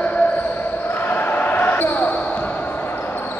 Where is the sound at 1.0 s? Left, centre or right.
Left.